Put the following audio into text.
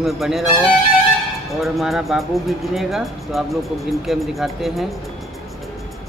में बने रहो। और हमारा बाबू भी गिनेगा तो आप लोग को गिन के हम दिखाते हैं।